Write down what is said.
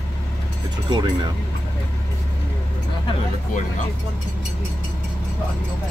It's recording now. I had it recording now.